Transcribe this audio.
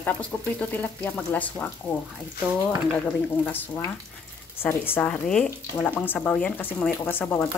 Tapos ko prito tilapia, maglaswa ako. Ito ang gagawin kong laswa. Sari-sari. Wala pang sabaw yan kasi mamaya ko kasabawan.